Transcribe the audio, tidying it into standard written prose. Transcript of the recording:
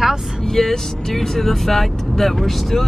House? Yes, due to the fact that we're still